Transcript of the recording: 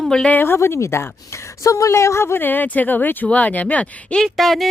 솜물레 화분입니다. 솜물레 화분은 제가 왜 좋아하냐면 일단은